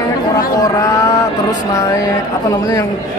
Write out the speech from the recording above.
Kora-kora, terus naik apa namanya yang